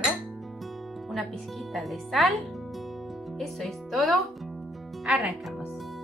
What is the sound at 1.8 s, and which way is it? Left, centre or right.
Speech, centre.